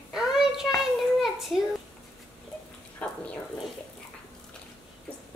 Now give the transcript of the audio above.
I want to try and do that too. Help me remove it.